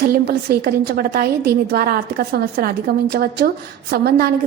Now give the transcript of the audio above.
చెల్లింపులు స్వీకరించబడతాయి. దీని ద్వారా ఆర్థిక సమస్యను అధిగమించవచ్చు. సంబంధానికి